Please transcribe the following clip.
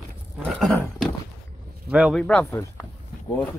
Vale beat Bradford.